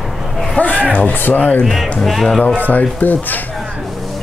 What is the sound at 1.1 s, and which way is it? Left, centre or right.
Speech, left.